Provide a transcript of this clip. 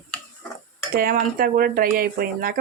తేమంతా కూడా డ్రై అయిపోయిందాక.